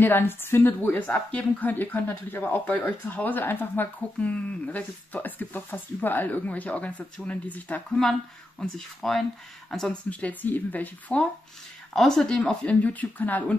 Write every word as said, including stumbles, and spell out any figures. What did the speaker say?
Ihr da nichts findet, wo ihr es abgeben könnt, ihr könnt natürlich aber auch bei euch zu Hause einfach mal gucken. Es gibt doch fast überall irgendwelche Organisationen, die sich da kümmern und sich freuen. Ansonsten stellt sie eben welche vor. Außerdem auf ihrem YouTube-Kanal unten.